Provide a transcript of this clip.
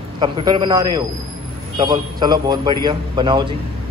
Computer बना रहे हो? चलो चलो बहुत बढ़िया, बनाओ जी।